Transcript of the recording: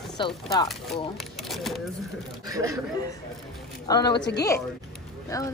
So thoughtful. It is. I don't know what to get. Oh,